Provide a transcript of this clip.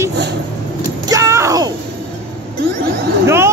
Yo! No!